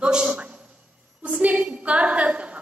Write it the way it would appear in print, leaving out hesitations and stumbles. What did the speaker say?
സന്തോഷമായി. ഉസ്നെ പുകാർ കർ കഹാ.